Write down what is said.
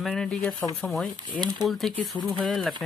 ম্যাগনেটিকের সবসময় N pole থেকে শুরু হয়ে।